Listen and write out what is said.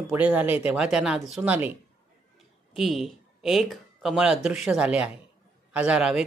पुढे झाले तेव्हा त्यांना दिसून आले की एक कमळ अदृश्य झाले आहे. हजारावे.